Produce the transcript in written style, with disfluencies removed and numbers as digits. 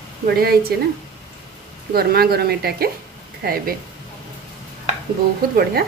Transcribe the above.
ବଢ଼ିଆ ହେଇଛେ ନା? ଗରମା ଗରମ ଏଟାକେ ଖାଇବେ, ବହୁତ ବଢ଼ିଆ।